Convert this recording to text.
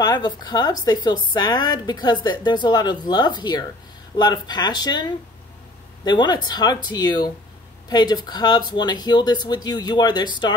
Five of Cups, they feel sad because there's a lot of love here, a lot of passion. They want to talk to you. Page of Cups, want to heal this with you. You are their star.